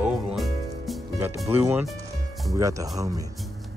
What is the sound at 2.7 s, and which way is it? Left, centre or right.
Speech, centre.